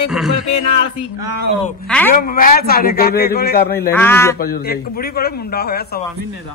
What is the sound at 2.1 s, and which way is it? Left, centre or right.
A man's voice, left.